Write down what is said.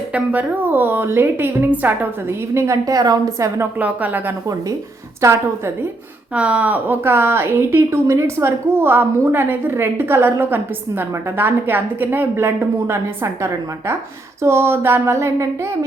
September late evening start అవుతుంది. Evening అంటే around 7 o'clock అలాగ అనుకోండి స్టార్ట్ అవుతుంది. ఒక 82 మినిట్స్ వరకు ఆ మూన్ అనేది రెడ్ కలర్లో కనిపిస్తుంది అనమాట. దానికి అందుకనే బ్లడ్ మూన్ అనేసి అంటారనమాట. సో దానివల్ల ఏంటంటే